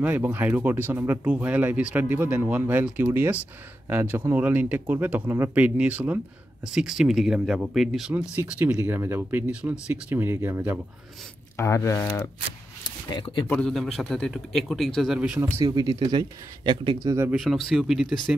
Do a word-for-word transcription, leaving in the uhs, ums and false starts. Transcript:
এবং হাইড্রোকর্টিসন আমরা two ভায়াল ivy start দিব, দেন ওয়ান ভায়াল কিউডিএস। যখন ওরাল ইনটেক করবে তখন আমরা prednisolone sixty milligram যাবো, প্রেডনিসোলন সিক্সটি মিলিগ্রামে যাবো, প্রেডনিসোলন সিক্সটি মিলিগ্রামে যাবো। আর এরপরে যদি আমরা সাথে সাথে একটু একুট এক্সাজারবেশন অফ সিওপিডিতে যাই, একুট এক্সাজারবেশন অফ সিওপিডিতে সেম।